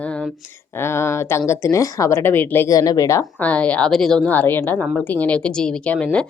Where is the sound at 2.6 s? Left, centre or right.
Left.